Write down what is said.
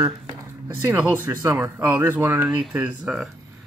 I seen a holster somewhere. Oh, there's one underneath his.